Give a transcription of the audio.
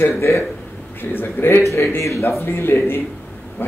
There. She is a great lady, lovely lady. My